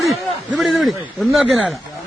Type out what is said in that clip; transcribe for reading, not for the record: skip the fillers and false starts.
ഇത് പിടി, ഇത് പിടി. ഒന്നാക്കിനാല.